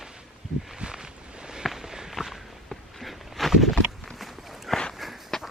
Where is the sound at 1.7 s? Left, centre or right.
Centre.